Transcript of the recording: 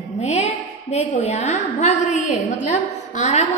में देखो यहाँ भाग रही है, मतलब आराम।